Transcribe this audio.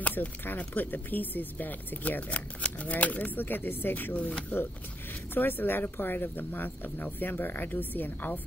To kind of put the pieces back together. All right, let's look at this sexually hooked. Towards the latter part of the month of November, I do see an offer.